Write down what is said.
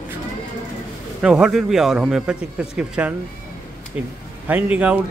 Now, what will be our homeopathic prescription in finding out?